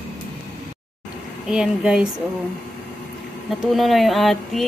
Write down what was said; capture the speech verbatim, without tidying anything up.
Ayan guys, oh. Natunaw na yung ating